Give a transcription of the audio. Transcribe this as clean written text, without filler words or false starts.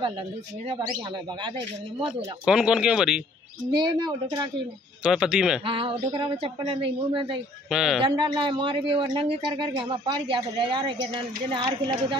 भर के हमें भगा दे। कौन कौन क्यों भरी? मैं और डुकरा की में। तुम्हारे पति में? हाँ, और डुकरा में चप्पल नहीं, मुंह में नहीं, डंडा लाए मारे भी और नंगे कर करके हमें पार गया, फिर ले जा रहे कि जिन्हें आर के लगे।